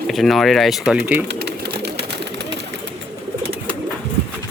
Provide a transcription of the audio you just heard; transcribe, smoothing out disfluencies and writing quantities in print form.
এটা নরের আইস কোয়ালিটি।